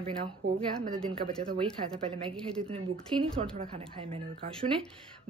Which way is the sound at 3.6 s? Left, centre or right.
Centre.